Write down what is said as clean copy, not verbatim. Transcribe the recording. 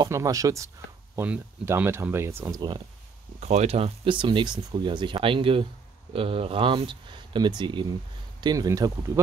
Auch nochmal schützt. Und damit haben wir jetzt unsere Kräuter bis zum nächsten Frühjahr sicher eingerahmt, damit sie eben den Winter gut überstehen.